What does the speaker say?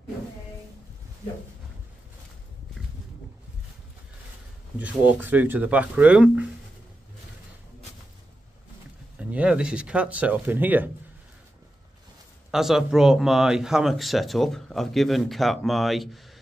And just walk through to the back room. And yeah, this is Cat set up in here. As I've brought my hammock set up, I've given Cat my